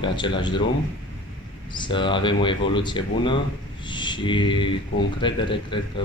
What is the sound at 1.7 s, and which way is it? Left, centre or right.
Speech, centre.